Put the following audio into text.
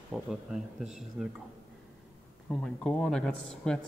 This is the. Oh my god, I got sweat.